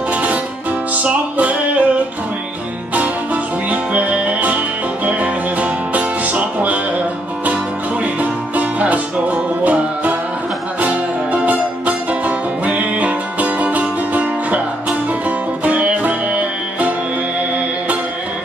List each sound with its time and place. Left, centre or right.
0.1 s music: right
3.7 s music: right
8.0 s music: right